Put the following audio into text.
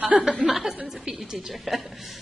My husband's a PE teacher.